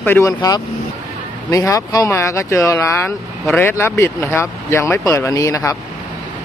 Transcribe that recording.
ไปดูกันครับ นี่ครับเข้ามาก็เจอร้าน Red Rabbit นะครับ ยังไม่เปิดวันนี้นะครับ